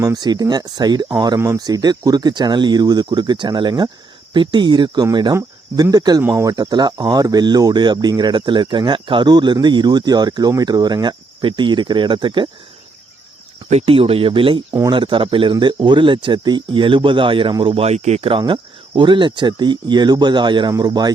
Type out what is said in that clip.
சீட்டுங்க. Side 6 mm சீட்டு, குறுக்கு channel 20 குறுக்கு சேனலுங்க. பெட்டி இருக்கும் இடம் திண்டுக்கல் மாவட்டத்தில் ஆர் வெள்ளோடு அப்படிங்கிற இடத்துல இருக்குங்க. கரூர்லேருந்து 26 கிலோமீட்டர் வருங்க பெட்டி இருக்கிற இடத்துக்கு. பெட்டியுடைய விலை ஓனர் தரப்பிலிருந்து 1,70,000 ரூபாய் கேட்குறாங்க. 1,70,000 ரூபாய்.